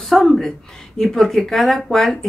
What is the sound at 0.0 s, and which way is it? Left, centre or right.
A woman's voice, centre.